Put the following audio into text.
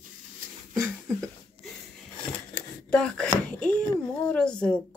Так, і морозилку.